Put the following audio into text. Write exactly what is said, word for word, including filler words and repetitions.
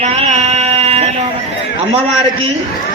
అమ్మవారికి.